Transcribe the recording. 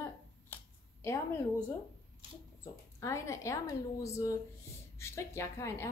Ärmellose Strickjacke, ein